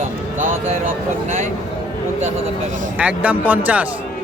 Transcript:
দাওয়া চাই অপশন নাই, 50,000 টাকা দাম। একদম 50।